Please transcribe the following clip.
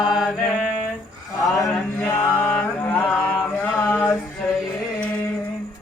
अरण्यान् ग्राम्याश्च ये।